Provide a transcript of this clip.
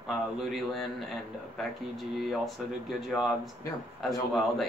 Ludi Lin and Becky G also did good jobs as well.